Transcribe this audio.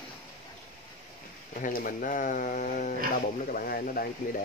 Con heo nhà mình nó đau bụng đó các bạn ơi, nó đang đi đẻ.